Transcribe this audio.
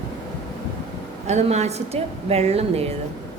അത് മായ്ച്ചിട്ട് വെള്ളം എഴുതുക.